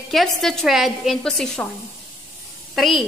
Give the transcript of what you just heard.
Keeps the thread in position. 3.